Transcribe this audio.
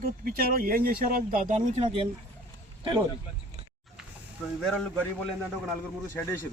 ఇప్పించారో ఏం చేశారో దాని గురించి నాకు ఏం తెలియదు. ఇప్పుడు వేరే వాళ్ళు గరీబ్ వాళ్ళు ఏంటంటే ఒక నలుగురు ముగ్గురు షెడ్ వేసారు.